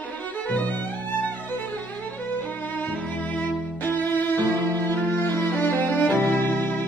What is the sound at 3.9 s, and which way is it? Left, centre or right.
Music, left.